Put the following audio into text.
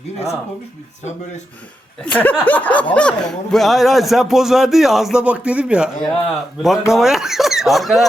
Bir resim koymuş, sen böyle resim koymuş. Vallahi bak onu Hayır hayır, sen poz verdin ya, ağzına bak dedim ya. Ya Bülent Baklavaya. Arkadaş.